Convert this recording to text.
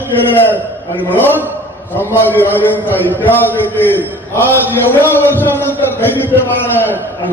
केलेला आहे. आणि म्हणून संभाजीराजेंचा इतिहास देखील आज एवढ्या वर्षानंतर दैदिप्यमान आहे. आणि